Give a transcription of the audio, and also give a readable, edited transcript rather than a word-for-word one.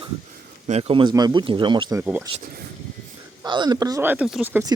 На якомусь з майбутніх вже можете не побачити. Але не переживайте, в Трускавці.